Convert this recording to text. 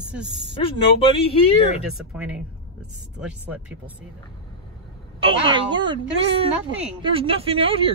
This is There's nobody here. Very disappointing. Let's let people see this. Oh my word! There's nothing. There's nothing out here.